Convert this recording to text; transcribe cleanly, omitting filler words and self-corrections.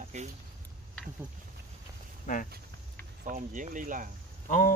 គេ ណា សមជាងលីឡា អូ។